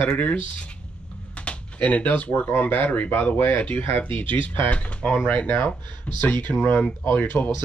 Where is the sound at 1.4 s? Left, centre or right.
Left.